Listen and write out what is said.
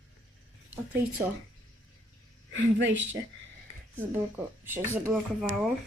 A to i co? Wejście się zablokowało.